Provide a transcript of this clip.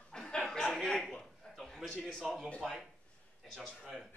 Coisa ridícula. Então, imaginem só, o meu pai é Jorge Ferreira.